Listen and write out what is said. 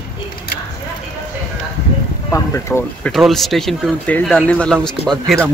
Pump petrol station पे हूँ, तेल डालने वाला हूँ। उसके बाद फिर हम।